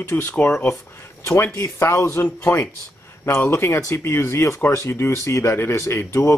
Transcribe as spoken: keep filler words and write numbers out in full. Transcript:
Score of twenty thousand points. Now, looking at C P U Z, of course, you do see that it is a dual